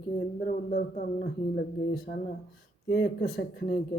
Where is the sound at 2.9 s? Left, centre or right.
Left.